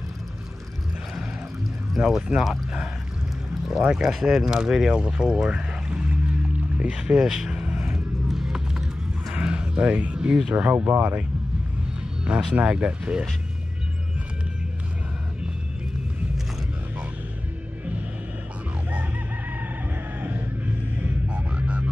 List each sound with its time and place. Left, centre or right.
2.0 s speech: centre
3.9 s speech: centre; by 7.2 s right
7.2 s speech: centre
7.6 s music: right
8.3 s music: centre
9.3 s a sound: right
10.5 s speech: right
12.3 s speech: right
20.2 s music: right